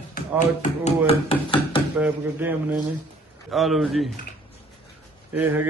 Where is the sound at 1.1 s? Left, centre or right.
Centre.